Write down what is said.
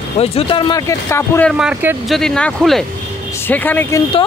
ওই জুতার মার্কেট, কাপড়ের মার্কেট যদি না খুলে, সেখানে কিন্তু।